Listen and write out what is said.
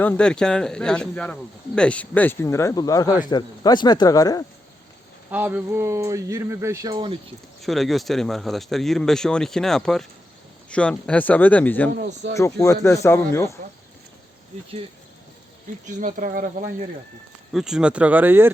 Derken yani 5 milyara buldu. 5 bin lirayı buldu arkadaşlar. Aynen öyle. Kaç metrekare? Abi bu 25'e 12. Şöyle göstereyim arkadaşlar. 25'e 12 ne yapar? Şu an hesap edemeyeceğim. 10 olsa 250 Çok kuvvetli hesabım yok. metrekare yapar. 2 300 metrekare falan yer yapıyor. 300 metrekare yer.